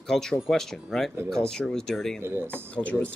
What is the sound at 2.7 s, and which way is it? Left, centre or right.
Speech, centre.